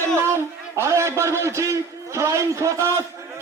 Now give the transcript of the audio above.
নাম আরো একবার বলছি, ফ্লাইং ফোকাস।